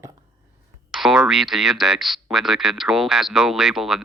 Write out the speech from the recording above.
4. Read the index when the control has no label and